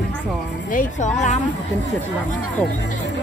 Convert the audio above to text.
สอง เหลืออีกสองลำ เป็นเจ็ดลำหก